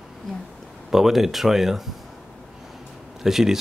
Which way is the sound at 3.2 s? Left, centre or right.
Centre.